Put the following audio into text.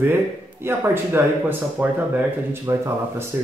E a partir daí, com essa porta aberta, a gente vai estar lá para servir.